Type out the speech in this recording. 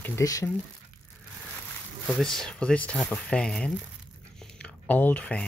Condition for this type of fan, old fan.